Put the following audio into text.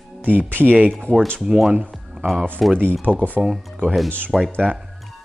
The PA Quartz 1 for the Pocophone. Go ahead and swipe that.